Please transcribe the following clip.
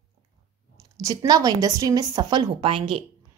जितना वह इंडस्ट्री में सफल हो पाएंगे।